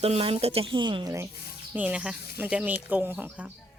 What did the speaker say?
ต้นไม้มันก็จะแห้งอะไรนี่นะคะ มันจะมีกรงของเขา